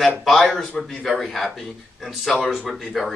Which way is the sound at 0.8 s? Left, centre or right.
Centre.